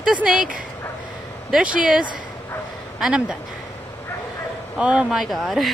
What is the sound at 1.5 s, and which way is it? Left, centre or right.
Speech, centre.